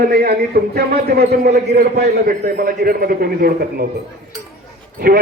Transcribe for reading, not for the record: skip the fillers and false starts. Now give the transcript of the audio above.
नाही आणि तुमच्या माध्यमातून मला गिरड पाहायला भेटतंय. मला गिरडमध्ये कोणी ओळखत नव्हतं. शिवाय.